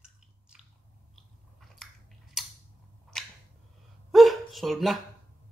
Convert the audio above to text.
Solve na.